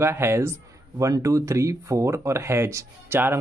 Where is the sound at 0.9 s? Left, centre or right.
Right.